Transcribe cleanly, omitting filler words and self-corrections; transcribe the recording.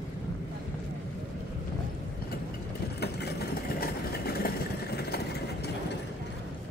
(no speech)